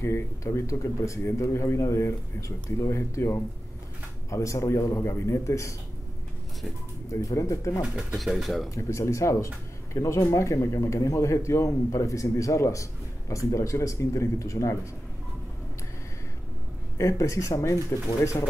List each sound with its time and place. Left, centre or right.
0.0 s speech: left
7.1 s speech: left
8.2 s speech: centre
8.6 s speech: left
17.0 s speech: left